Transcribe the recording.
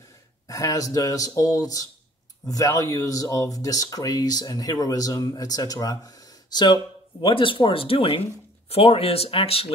has those old values of disgrace and heroism, etc. So what this 4 is doing, 4 is